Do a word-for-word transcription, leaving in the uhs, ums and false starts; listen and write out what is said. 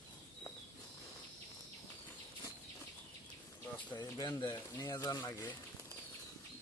বস্তায় বেঁধে নিয়ে যান নাকি।